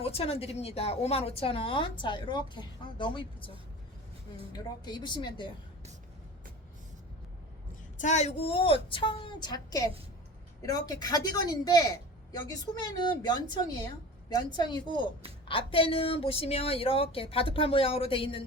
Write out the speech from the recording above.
5,000원 드립니다. 55,000원. 자, 이렇게 너무 이쁘죠? 이렇게 입으시면 돼요. 자, 요거 청 자켓 이렇게 가디건인데 여기 소매는 면청이에요. 면청이고 앞에는 보시면 이렇게 바둑판 모양으로 돼 있는데.